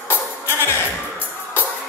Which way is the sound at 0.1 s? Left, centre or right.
Left.